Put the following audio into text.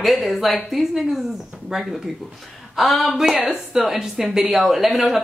Goodness, like these niggas is regular people. But yeah, this is still an interesting video. Let me know what y'all